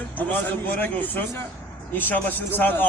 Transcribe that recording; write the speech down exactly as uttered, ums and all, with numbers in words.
Cumanız mübarek olsun. İnşallah şimdi saat.